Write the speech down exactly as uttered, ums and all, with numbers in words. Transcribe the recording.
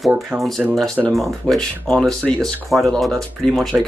Four pounds in less than a month, which honestly is quite a lot. That's pretty much like